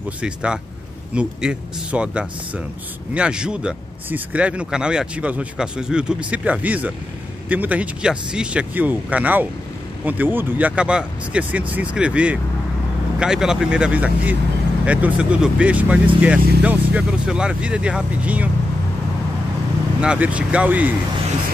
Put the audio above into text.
Você está no E Só da Santos. Me ajuda, se inscreve no canal e ativa as notificações do YouTube. Sempre avisa. Tem muita gente que assiste aqui o canal, conteúdo, e acaba esquecendo de se inscrever. Cai pela primeira vez aqui, é torcedor do Peixe, mas esquece. Então, se estiver pelo celular, vira ele rapidinho na vertical e